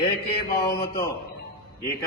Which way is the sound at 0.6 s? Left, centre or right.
Centre.